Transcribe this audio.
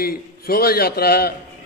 शोभा यात्रा है।